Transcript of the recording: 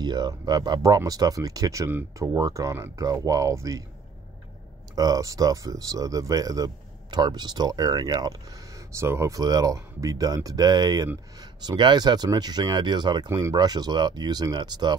I brought my stuff in the kitchen to work on it while the stuff is the Tarpus is still airing out. So hopefully that'll be done today. And some guys had some interesting ideas how to clean brushes without using that stuff.